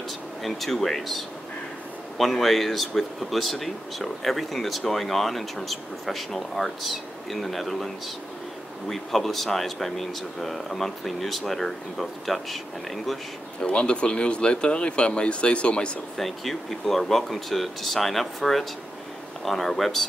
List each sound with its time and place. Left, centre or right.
0.4 s speech: centre
13.6 s speech: left
16.2 s speech: centre